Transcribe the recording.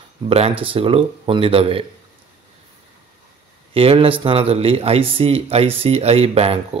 ಬ್ರಾಂಚಸ್ಗಳು ಹೊಂದಿದ್ದಾವೆ. ಏಳನೇ ಸ್ಥಾನದಲ್ಲಿ ICICI bank.